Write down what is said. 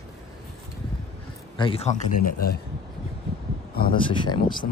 No, you can't get in it though. Oh, that's a shame. What's the